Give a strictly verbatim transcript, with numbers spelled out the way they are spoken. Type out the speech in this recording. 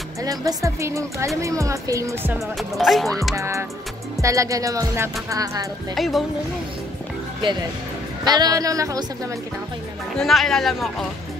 Alam, basta feeling ko, alam mo yung mga famous sa mga ibang school na talaga namang napaka-aarte. Ay, wow naman. Ganun. Pero nung nakausap naman kita, okay naman. Nung nakilala mo ako,